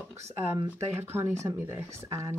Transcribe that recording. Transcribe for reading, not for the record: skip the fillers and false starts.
They have kindly sent me this, and